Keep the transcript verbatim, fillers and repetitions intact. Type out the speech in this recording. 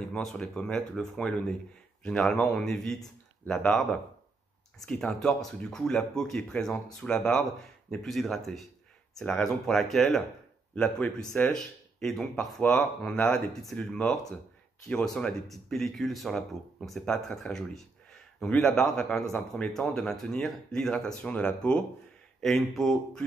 Uniquement sur les pommettes, le front et le nez. Généralement, on évite la barbe, ce qui est un tort parce que du coup, la peau qui est présente sous la barbe n'est plus hydratée. C'est la raison pour laquelle la peau est plus sèche et donc parfois, on a des petites cellules mortes qui ressemblent à des petites pellicules sur la peau. Donc, c'est pas très très joli. Donc l'huile à barbe va permettre dans un premier temps de maintenir l'hydratation de la peau et une peau plus